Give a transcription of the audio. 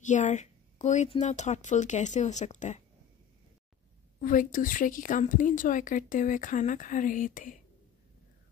यार, कोई इतना थॉटफुल कैसे हो सकता है? वो एक दूसरे की कंपनी एंजॉय करते हुए खाना खा रहे थे।